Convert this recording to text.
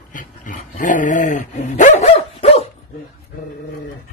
(no speech)